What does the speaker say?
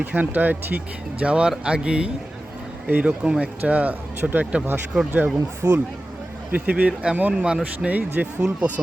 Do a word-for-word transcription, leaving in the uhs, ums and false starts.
এখানটায় ঠিক যাওয়ার আগেই এইরকম একটা ছোট একটা ভাস্কর্য এবং ফুল। পৃথিবীর এমন মানুষ নেই যে ফুল পছন্দ।